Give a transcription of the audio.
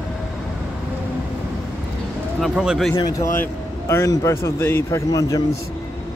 And I'll probably be here until I own both of the Pokemon gyms.